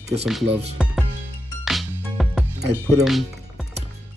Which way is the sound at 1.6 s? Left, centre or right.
Centre.